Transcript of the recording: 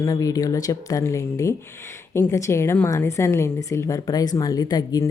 వీడియోలో చెప్తానులేండి. ఇంకా చేయడం మానేశానులేండి. సిల్వర్ ప్రైస్ మళ్ళీ తగ్గింది.